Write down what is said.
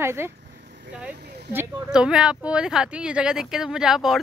आए थे जी। तो मैं आपको दिखाती हूँ ये जगह देख के तो मुझे आप और।